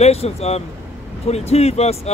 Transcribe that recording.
Galatians 22 verse